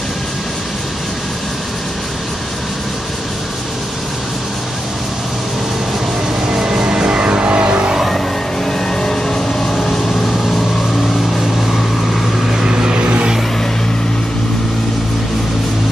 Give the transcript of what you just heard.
(no speech)